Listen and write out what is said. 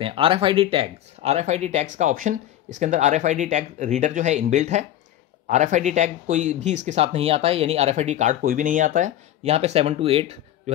RFID tags का option, इसके अंदर RFID tag reader जो है इनबिल्ट है। RFID tag कोई भी इसके साथ नहीं आता है, यानी RFID card कोई भी नहीं आता है। यहाँ पे 7 to 8 जो